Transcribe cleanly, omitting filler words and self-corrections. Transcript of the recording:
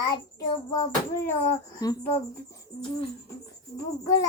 అటు బొబ్బులు బుగ్గులు.